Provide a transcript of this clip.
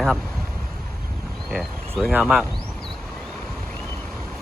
นะครับ เนี่ยสวยงามมาก